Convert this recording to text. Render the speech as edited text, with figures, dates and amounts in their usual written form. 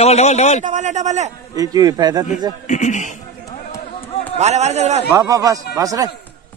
Double double double double double. ये क्यों फायदा तुझे? बाले बाले बस बस बस रे।